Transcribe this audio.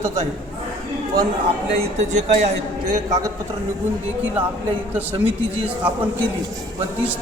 आहे. पण आपल्या इथं जे काही आहेत ते कागदपत्र निघून देखील आपल्या इथं समिती जी स्थापन केली, पण ती.